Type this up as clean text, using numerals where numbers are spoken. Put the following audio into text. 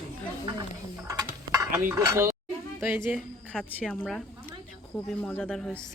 তো এই যে খাচ্ছি আমরা, খুবই মজাদার হয়েছে।